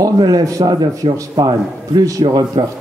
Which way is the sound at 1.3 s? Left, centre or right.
Right.